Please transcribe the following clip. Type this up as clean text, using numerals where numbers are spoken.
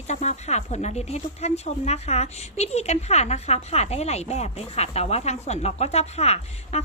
จะมาผ่าผลมะลิให้ทุกท่านชมนะคะ วิธีการผ่านะคะ ผ่าได้หลายแบบเลยค่ะ แต่ว่าทางสวนเราก็จะผ่า